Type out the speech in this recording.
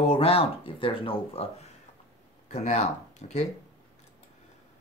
Around if there's no canal, okay?